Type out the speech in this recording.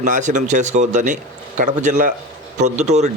నాశనం చేసుకోవద్దని కడప జిల్లా ప్రొద్దుటూరు.